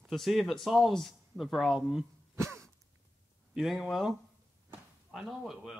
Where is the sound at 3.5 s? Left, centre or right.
Centre.